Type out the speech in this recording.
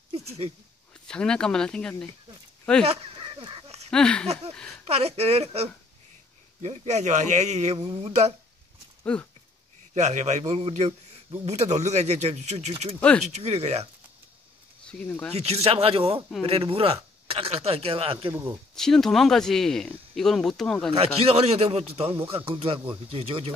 장난감 하나 생겼네. 어이. 팔에 야, 야, 얘, 문다. 어휴. 야, 야, 뭐, 문다 놀는 거야, 이제, 죽이는 거야. 죽이는 거야? 지도 잡아가지고, 그래, 물어. 깍깍 안 깨물고. 쥐는 도망가지. 이거는 못 도망가니까. 아, 쥐가 어느 정도 되면 또 못 가, 그것도 하고, 저.